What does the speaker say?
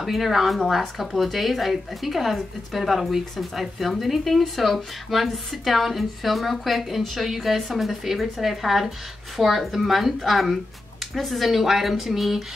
Being around the last couple of days, I think it's been about a week since I filmed anything, so I wanted to sit down and film real quick and show you guys some of the favorites that I've had for the month. This is a new item to me.